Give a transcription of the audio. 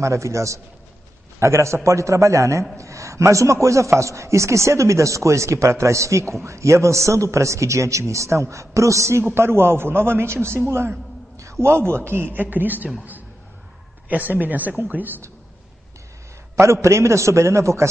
Maravilhosa. A graça pode trabalhar, né? Mas uma coisa faço, esquecendo-me das coisas que para trás ficam e avançando para as que diante de mim estão, prossigo para o alvo, novamente no singular. O alvo aqui é Cristo, irmãos. É a semelhança com Cristo. Para o prêmio da soberana vocação.